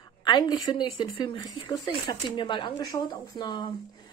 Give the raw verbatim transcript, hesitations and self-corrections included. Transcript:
Eigentlich finde ich den Film richtig lustig. Ich habe den mir mal angeschaut auf einer